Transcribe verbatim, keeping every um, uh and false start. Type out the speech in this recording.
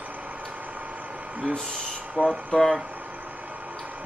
De Sparta.